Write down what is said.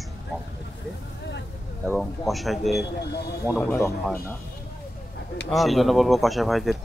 কম দেখতে এবং কসাইদের মনোভূত হয় না। সেই জন্য বলবো কসাই ভাইদের।